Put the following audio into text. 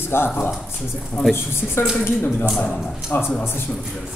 すか、あとは。すみません。出席された議員の皆さん、あ、そう、朝日新聞の藤原です。